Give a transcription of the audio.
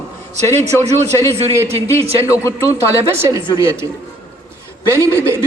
Senin çocuğun senin zürriyetin değil, senin okuttuğun talebe senin zürriyetin. Benim.